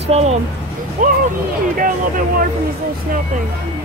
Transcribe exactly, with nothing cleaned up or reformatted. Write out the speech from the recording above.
Follow him. Whoa! You got a little bit of water from this little snout thing.